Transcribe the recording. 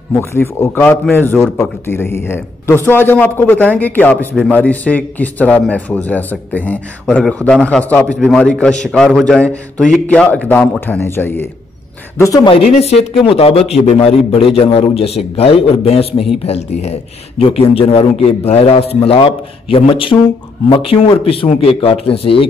मुख्तलिफ औकात में ज़ोर पकड़ती रही है। दोस्तों, आज हम आपको बताएंगे कि आप इस बीमारी से किस तरह महफूज रह सकते हैं और अगर खुदा न खास्ता आप इस बीमारी का शिकार हो जाएं तो ये क्या इकदाम उठाने चाहिए। दोस्तों, माहिरीन सेहत के मुताबिक ये बीमारी बड़े जानवरों जैसे गाय और भैंस में ही फैलती है, जो कि उन जानवरों के बराह रास्त मलाप या मच्छरों, मक्खियों और पिस्सुओं के काटने से एक।